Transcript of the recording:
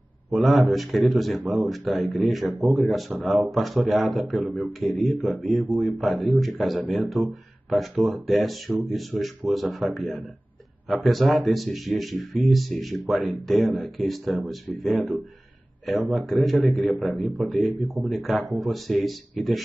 Olá, meus queridos irmãos da Igreja Congregacional, pastoreada pelo meu querido amigo e padrinho de casamento, Pastor Décio e sua esposa Fabiana. Apesar desses dias difíceis de quarentena que estamos vivendo, é uma grande alegria para mim poder me comunicar com vocês e deixar